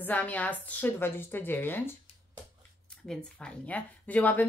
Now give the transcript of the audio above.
zamiast 3,29. Więc fajnie. Wzięłabym